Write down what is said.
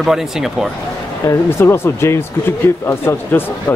Everybody in Singapore. And Mr. Russell James, could you give us just a